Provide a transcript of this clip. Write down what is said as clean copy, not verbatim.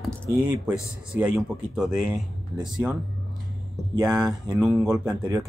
Y pues sí hay un poquito de lesión. Ya en un golpe anterior que